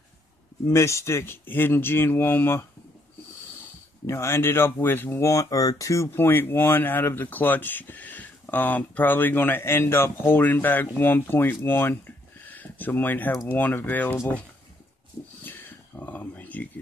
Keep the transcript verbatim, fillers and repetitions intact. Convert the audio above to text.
Mystic Hidden Gene Woma. You know, I ended up with one or two point one out of the clutch. Um, probably gonna end up holding back one point one, so might have one available. Um, you can